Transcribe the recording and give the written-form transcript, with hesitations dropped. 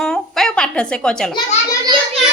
કયો પાઠ હશે? કહો ચલો.